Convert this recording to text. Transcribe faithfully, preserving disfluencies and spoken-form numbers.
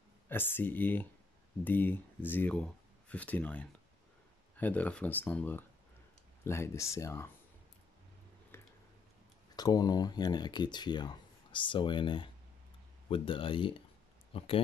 S C E D صفر تسعة وخمسين. هيدا reference number لهيدي الساعة. Chrono يعني أكيد فيها الثواني والدقايق. Okay.